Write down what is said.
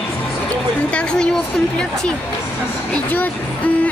Также у него в комплекте идет.